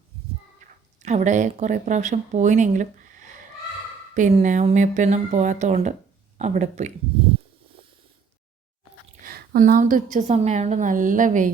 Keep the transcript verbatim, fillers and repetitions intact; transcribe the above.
അവിടെ കുറേ പ്രാവശ്യം പോയിനെങ്കിലും പിന്നെ ഉമ്മയപ്പയൊന്നും പോകാത്തതുകൊണ്ട് അവിടെ പോയി. ഒന്നാമത് ഉച്ച സമയമായതുകൊണ്ട് നല്ല വെയിൽ.